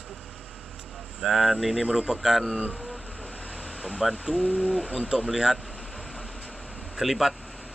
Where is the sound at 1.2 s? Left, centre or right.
Centre.